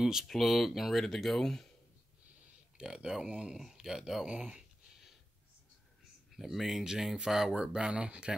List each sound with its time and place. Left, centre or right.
0.0 s speech: centre
0.3 s speech: centre
2.8 s speech: centre
3.5 s speech: centre
4.3 s speech: right
6.3 s speech: centre
7.9 s speech: right